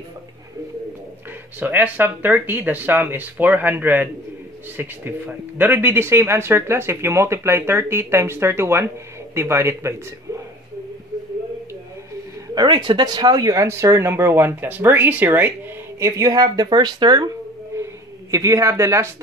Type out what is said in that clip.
So S sub 30, the sum is 465. That would be the same answer, class, if you multiply 30 times 31, divide it by 2. Alright, so that's how you answer number 1, class. Very easy, right? If you have the first term, if you have the last